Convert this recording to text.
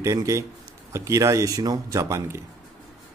Britain के, Akira Yoshino Japan के।